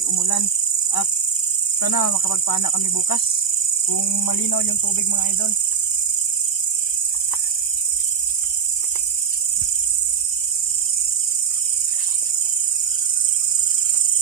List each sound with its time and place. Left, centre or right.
0.0 s cricket: left
1.8 s speech: left